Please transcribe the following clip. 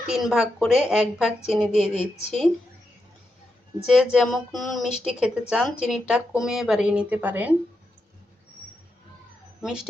3 ভাগ করে 1 ভাগ চিনি দিয়ে দিচ্ছি। যে যেমন মিষ্টি খেতে চান চিনিটা কমিয়ে বাড়িয়ে নিতে পারেন। মিষ্টি।